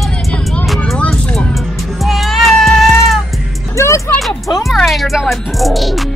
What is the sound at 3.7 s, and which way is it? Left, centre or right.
Speech, left.